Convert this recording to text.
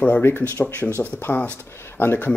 For our reconstructions of the past and the.